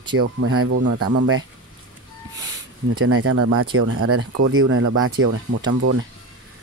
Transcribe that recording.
Chiều 12V và 8 A. Trên này chắc là 3 chiều này. Ở đây này, cô điêu này là 3 chiều này, 100V này.